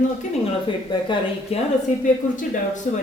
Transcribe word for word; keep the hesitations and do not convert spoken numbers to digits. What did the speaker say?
നോക്കി നിങ്ങളെ ഫീഡ്ബാക്ക് അറിയിക്കുക. റെസിപ്പിയെക്കുറിച്ച് ഡൗട്ട്സ്.